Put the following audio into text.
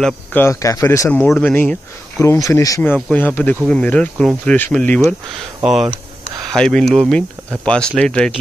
आपका cafe racer mode में नहीं है। क्रोम फिनिश में आपको यहाँ पे देखोगे mirror, Chrome finish में लीवर और high beam, low beam, pass light, right।